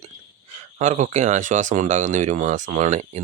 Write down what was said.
അവർക്കൊക്കെ ആശ്വാസമുണ്ടാകുന്ന ഒരു മാസമാണ്.